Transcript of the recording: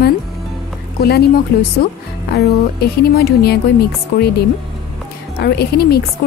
ক'লা নিমখ লৈছোঁ আৰু এইখিনি মই ধুনীয়াকৈ মিক্স কৰি দিম। আৰু এইখিনি মিক্স।